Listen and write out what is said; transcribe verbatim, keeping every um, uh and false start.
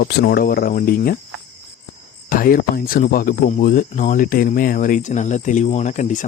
ஆப்ஷனோட வர்ற வண்டிங்க. டயர் பாயிண்ட்ஸ்னு பார்க்க போகும்போது நாலு டயருமே ஆவரேஜ், நல்ல தெளிவான கண்டிஷன்.